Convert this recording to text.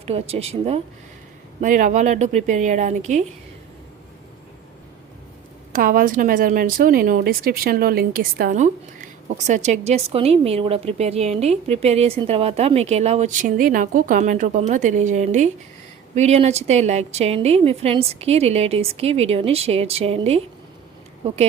వచ్చేసిందో. మరి రవ్వ లడ్డు ప్రిపేర్ చేయడానికి కావాల్సిన మెజర్మెంట్స్ నేను డిస్క్రిప్షన్లో లింక్ ఇస్తాను, ఒకసారి చెక్ చేసుకొని మీరు కూడా ప్రిపేర్ చేయండి. ప్రిపేర్ చేసిన తర్వాత మీకు ఎలా వచ్చింది నాకు కామెంట్ రూపంలో తెలియజేయండి. వీడియో నచ్చితే లైక్ చేయండి, మీ ఫ్రెండ్స్కి రిలేటివ్స్కి వీడియోని షేర్ చేయండి. ఓకే.